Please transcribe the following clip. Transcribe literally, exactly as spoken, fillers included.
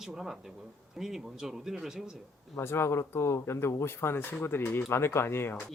식으로 하면 안 되고요. 본인이 먼저 로드맵을 세우세요. 마지막으로 또 연대 오고 싶어하는 친구들이 많을 거 아니에요.